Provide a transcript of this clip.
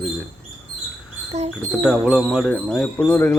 இருக்குது. கிட்டத்தட்ட அவ்வளோ மாடு. நான் எப்பொழுதும் ரெகுலர்.